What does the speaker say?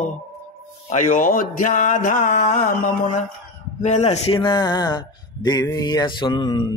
అయోధ్యాధామమున వెలసిన దివ్య సుందర.